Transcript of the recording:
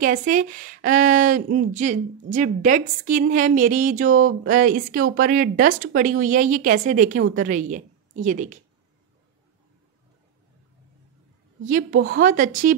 कैसे जो dead skin है मेरी, जो इसके ऊपर ये डस्ट पड़ी हुई है, ये कैसे देखें उतर रही है। ये देखिए, ये बहुत अच्छी।